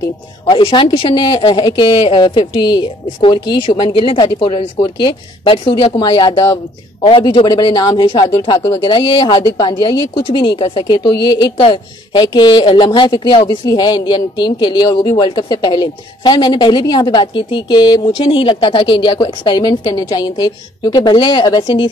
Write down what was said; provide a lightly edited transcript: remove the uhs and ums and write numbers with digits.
और ईशान किशन ने है कि 50 स्कोर की, शुभमन गिल ने 34 रन स्कोर किए, बट सूर्या कुमार यादव और भी जो बड़े बड़े नाम हैं, शार्दुल ठाकुर वगैरह, ये हार्दिक पांड्या, ये कुछ भी नहीं कर सके। तो ये एक है कि लम्हा फिक्रिया ऑब्वियसली है इंडियन टीम के लिए, और वो भी वर्ल्ड कप से पहले। खैर, मैंने पहले भी यहाँ पे बात की थी कि मुझे नहीं लगता था कि इंडिया को एक्सपेरिमेंट्स करने चाहिए थे, क्योंकि भले वेस्ट इंडीज।